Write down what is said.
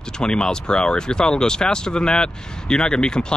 To 20 miles per hour. If your throttle goes faster than that, you're not going to be compliant.